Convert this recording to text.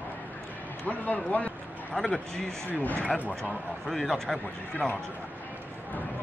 它这个鸡是用柴火烧的啊，所以也叫柴火鸡，非常好吃啊。